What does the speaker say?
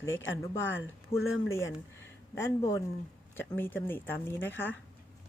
เล็กอนุบาลผู้เริ่มเรียน ด้านบนจะมีตำหนิตามนี้นะคะ